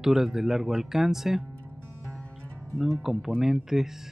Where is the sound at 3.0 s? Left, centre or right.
Centre.